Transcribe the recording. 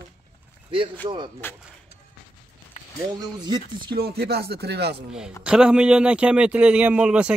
Bexijolat mol. Molni o'zi 700 kiloni tepasida tirivasini molni. 40 milliondan kam aytiladigan mol bo'lsa.